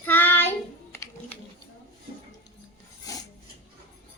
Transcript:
Hi.